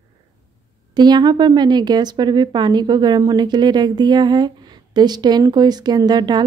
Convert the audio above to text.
तो यहाँ पर मैंने गैस पर भी पानी को गर्म होने के लिए रख दिया है। तो स्टैंड को इसके अंदर डाल।